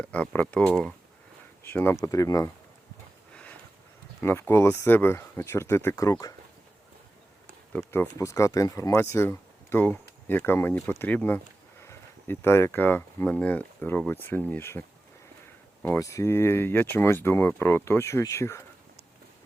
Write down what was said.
А про те, що нам потрібно навколо себе очертити круг. Тобто впускати інформацію ту, яка мені потрібна, і та, яка мене робить сильніше. Ось, і я чомусь думаю про оточуючих.